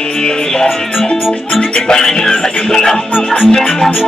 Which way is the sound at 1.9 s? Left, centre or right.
Centre.